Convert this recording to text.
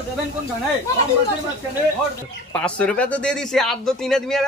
দেবেন কোনখানে? 500 রুপিয়া তো দিয়ে দিছি, আর দো তিন আদমি।